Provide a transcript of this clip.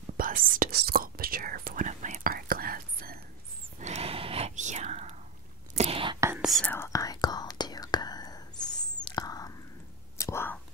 bust sculpture for one of my art classes. Yeah. And so I called you because, well,